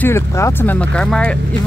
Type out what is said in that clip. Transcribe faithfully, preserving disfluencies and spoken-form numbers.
Natuurlijk praten met elkaar, maar je